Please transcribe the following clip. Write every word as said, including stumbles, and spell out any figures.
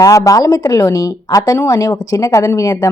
బాలమిత్రలోని అతను అనే ఒక చిన్న కథను వినేద్దాం.